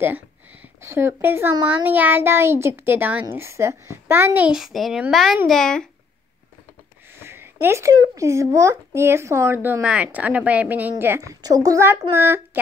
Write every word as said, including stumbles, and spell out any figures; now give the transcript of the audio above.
Sürpriz zamanı geldi ayıcık dedi annesi. Ben de isterim, ben de. Ne sürpriz bu diye sordu Mert arabaya binince. Çok uzak mı?